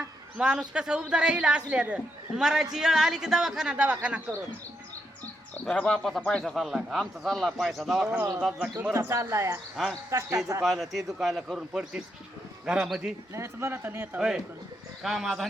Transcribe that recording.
माणूस कसा उबदा राहील असल्या, मरायची वेळ आली की दवाखाना दवाखाना करून. तुझ्या बापाचा पैसा चालला का आमचा चालला पैसा? दवाखान्याला जात जा की मरत जा. तुमचा चालला या. हा, ते कष्टाचा. दुखायला ते दुखायला करून पडतीस घरामध्ये. नाहीच मला तर नेता होय. लवकर. काम आता.